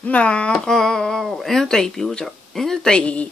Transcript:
咁啊，個地表就應該地。